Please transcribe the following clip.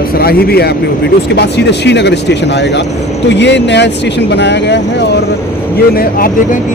सराही भी है आपने वो वीडियो, उसके बाद सीधे श्रीनगर स्टेशन आएगा। तो ये नया स्टेशन बनाया गया है और ये नया आप देखें कि।